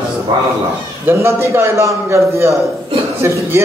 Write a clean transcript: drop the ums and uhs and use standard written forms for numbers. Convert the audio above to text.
जन्नती का ऐलान कर दिया है। सिर्फ ये।